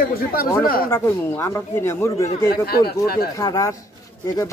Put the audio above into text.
কোনটা কইমু আমরা কি না মুরব্বী, কে কে কোন কে খাটাস, কে কে।